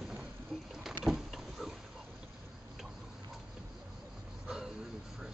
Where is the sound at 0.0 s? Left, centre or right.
Centre.